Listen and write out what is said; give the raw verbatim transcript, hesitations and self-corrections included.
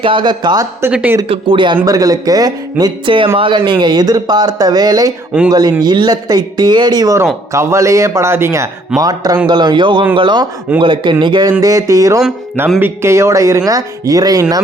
காத்துக்கிட்டு இருக்கக்கூடிய அன்பர்களுக்கு நிச்சயமாக நீங்க எதிர்பார்த்த வேலை உங்களின் இல்லத்தை தேடி வரும். கவலையே படாதீங்க. மாற்றங்களும் யோகங்களும் உங்களுக்கு நிகழ்ந்தே தீரும். நம்பிக்கையோட இருங்க. இறை நம்.